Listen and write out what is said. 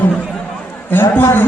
এরপরে।